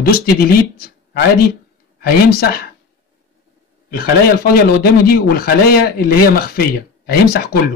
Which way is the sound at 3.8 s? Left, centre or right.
Left.